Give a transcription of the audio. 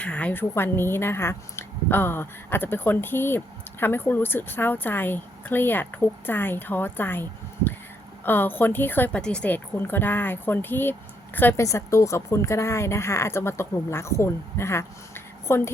หาอยู่ทุกวันนี้นะคะ อาจจะเป็นคนที่ทำให้คุณรู้สึกเศร้าใจ เครียด ทุกข์ใจ ท้อใจ คนที่เคยปฏิเสธคุณก็ได้ คนที่เคยเป็นศัตรูกับคุณก็ได้นะคะ อาจจะมาตกหลุมรักคุณนะคะ คน